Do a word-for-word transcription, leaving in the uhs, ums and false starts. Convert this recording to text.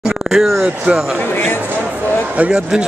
Here at uh, I got these.